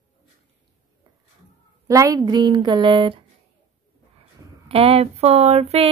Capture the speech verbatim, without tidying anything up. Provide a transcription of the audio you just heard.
Light green color. F for fish.